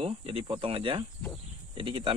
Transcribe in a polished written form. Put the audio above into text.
Jadi potong aja. Jadi kita